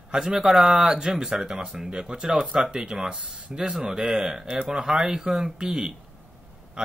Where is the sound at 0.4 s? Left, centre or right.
Centre.